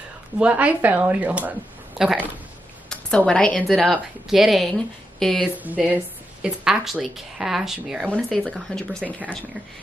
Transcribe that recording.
What I found here, hold on. Okay, so what I ended up getting is this. It's actually cashmere. I want to say it's like 100% cashmere.